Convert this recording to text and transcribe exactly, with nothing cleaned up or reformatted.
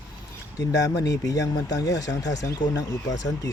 จินดามณีปิยังมันตังยะสังทาสังโกนังอุปสันติ